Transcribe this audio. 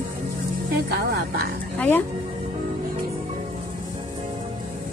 198。係啊。